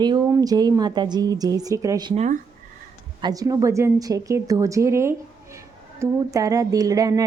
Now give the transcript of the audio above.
હરિઓમ, જય માતાજી, જય શ્રી કૃષ્ણ. આજનું ભજન છે કે ધોજે રે તું તારા દિલડાના.